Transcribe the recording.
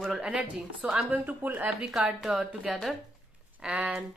Overall energy. So I'm going to pull every card together and